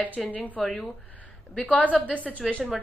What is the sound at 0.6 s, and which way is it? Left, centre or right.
Speech, centre.